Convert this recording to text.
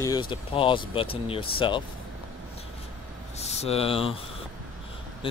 Use the pause button yourself. So.